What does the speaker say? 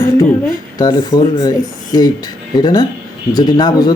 2, তাহলে 4 8, এটা না? যদি না বুঝো।